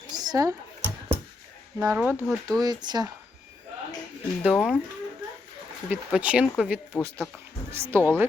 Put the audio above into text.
Все. Народ готується до відпочинку, відпусток. Столик.